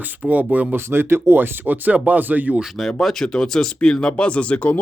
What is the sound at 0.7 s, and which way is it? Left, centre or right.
Speech, right.